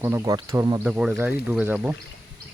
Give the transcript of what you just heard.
কোনো গর্তর মধ্যে পড়ে যাই, ডুবে যাব।